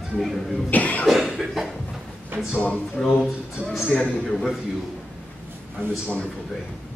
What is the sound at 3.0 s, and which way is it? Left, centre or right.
Speech, centre.